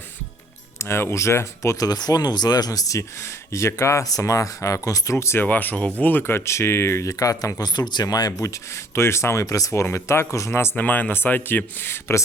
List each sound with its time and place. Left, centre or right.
0.8 s speech: left
4.0 s speech: left
5.1 s speech: left
7.7 s speech: left
8.7 s speech: left
9.8 s speech: left
10.8 s speech: left